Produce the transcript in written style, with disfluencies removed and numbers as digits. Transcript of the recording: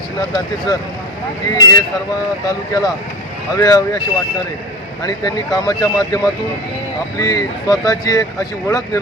Kashinath Date sir की हे सर्व तालुक्याला हवे हवे असे वाटणारे आणि त्यांनी कामाच्या माध्यमातून आपली स्वतःची एक अशी ओळख.